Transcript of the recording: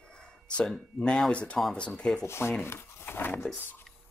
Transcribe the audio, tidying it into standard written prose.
So now is the time for some careful planning around this.